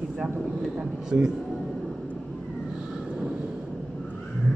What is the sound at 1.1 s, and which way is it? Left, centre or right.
Speech, right.